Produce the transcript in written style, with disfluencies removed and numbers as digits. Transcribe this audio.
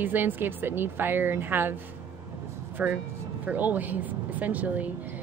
These landscapes that need fire and have for always, essentially.